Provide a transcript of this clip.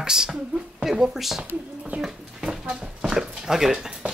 Hey, Woofers. Yep, I'll get it.